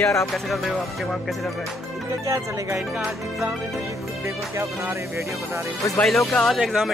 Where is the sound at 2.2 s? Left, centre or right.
Right.